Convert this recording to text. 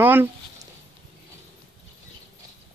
Non.